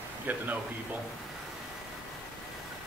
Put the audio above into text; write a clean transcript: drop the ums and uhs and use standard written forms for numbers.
Get to know people.